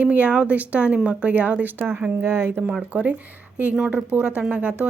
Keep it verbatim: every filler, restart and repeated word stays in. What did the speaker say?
ನಿಮ್ಗೆ ಯಾವ್ದು ಇಷ್ಟ, ನಿಮ್ಮ ಮಕ್ಳಿಗೆ ಯಾವ್ದು ಇಷ್ಟ ಹಂಗೆ ಇದು ಮಾಡ್ಕೊರಿ. ಈಗ ನೋಡ್ರಿ, ಪೂರ ತಣ್ಣಗಾತು.